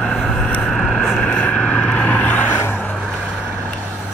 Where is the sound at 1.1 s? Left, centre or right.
Centre.